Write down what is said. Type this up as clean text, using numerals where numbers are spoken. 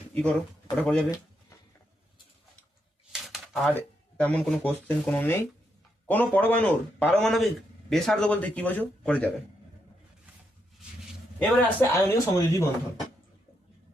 ই করো, ওটা করে যাবে। আর তেমন কোনো কোশ্চেন কোনো নেই। কোনো পরমাণুর পারমাণবিক ব্যাসার্ধ বলতে কি বোঝো, করে যাবে। এবারে আসছে আয়নীয় সমযোজী বন্ধন।